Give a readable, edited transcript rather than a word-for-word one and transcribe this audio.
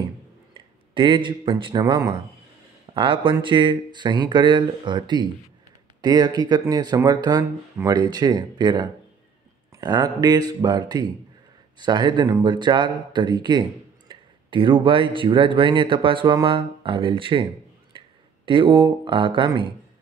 તે જ પંચનામામાં આ પંચે સહી કરેલ હતી તે હકીકતને સમર્થન મળે છે. પેરા આંક -12થી સાહેદ નંબર 4 તરીકે ધીરુભાઈ જીવરાજભાઈને તપાસવામાં આવેલ છે. તેઓ આ કામે.